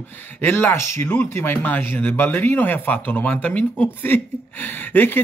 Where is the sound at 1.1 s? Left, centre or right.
Left.